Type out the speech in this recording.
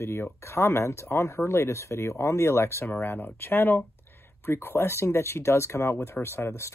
Video comment on her latest video on the Alexa Murano channel, requesting that she does come out with her side of the story.